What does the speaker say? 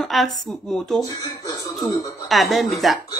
Ask motor to Abembida.